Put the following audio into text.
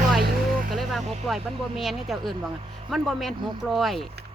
600อยู่ก็เลยว่า600มันบ่แม่นเขาเจ้าเอิ้นบอกมันบ่แม่น600